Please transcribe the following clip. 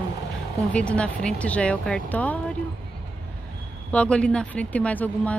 Com vidro na frente já é o cartório. Logo ali na frente tem mais algumas.